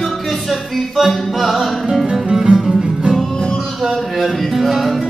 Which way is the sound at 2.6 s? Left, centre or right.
Right.